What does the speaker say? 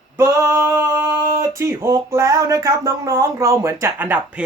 เบอร์ที่ 6 แล้วนะครับน้องๆ เราเหมือนจัดอันดับเพ